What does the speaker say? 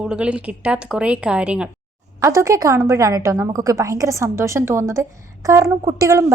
സ്കൂളുകളിൽ കിട്ടാത്ത കുറേ കാര്യങ്ങൾ അതൊക്കെ കാണുമ്പോഴാണ് കേട്ടോ നമുക്കൊക്കെ ഭയങ്കര സന്തോഷം തോന്നുന്നത്. കാരണം കുട്ടികളും.